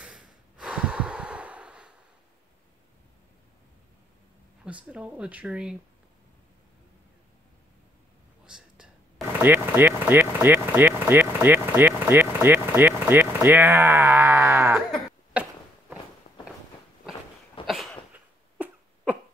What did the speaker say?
Was it all a dream? Was it? Yeah, yeah, yeah, yeah, yeah, yeah, yeah, yeah, yeah, yeah, yeah, yeah, yeah.